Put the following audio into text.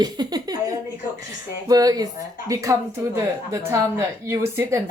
I only cooked your steak. Work is become to the time that you sit and.